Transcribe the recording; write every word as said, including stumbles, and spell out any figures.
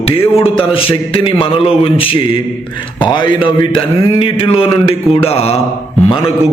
దేవుడు తన శక్తిని మనలో ఉంచి ఆయన వీటన్నిటిలో నుండి కూడా మనకు.